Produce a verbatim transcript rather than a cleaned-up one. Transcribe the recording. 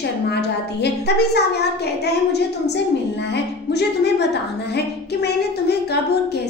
शर्मा जाती है। तभी सावियार कहता है मुझे तुमसे मिलना है, मुझे तुम्हें बताना है कि मैंने तुम्हें कब और कैसे।